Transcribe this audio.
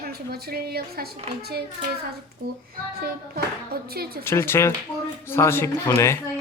35, 76, 42, 77, 49, 78, 77, 77 49네.